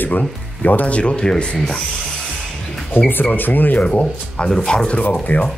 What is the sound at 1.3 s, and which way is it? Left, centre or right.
Rub, left.